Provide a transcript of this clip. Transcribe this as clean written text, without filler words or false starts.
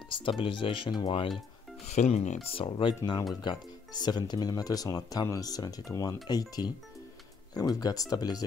Stabilization while filming it. So right now we've got 70 millimeters on a Tamron 70 to 180, and we've got stabilization.